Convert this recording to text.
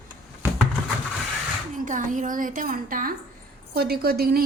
ఇంకా ఈరోజు అయితే వంట కొద్ది కొద్దిగానే.